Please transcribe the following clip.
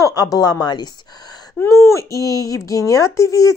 Обломались. Ну и Евгения ответила.